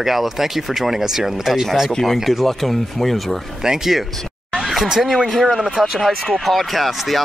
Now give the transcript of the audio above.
Gallo, thank you for joining us here in the Metuchen High School Podcast. Thank you, and good luck in Williamsburg. Thank you. Continuing here in the Metuchen High School Podcast, the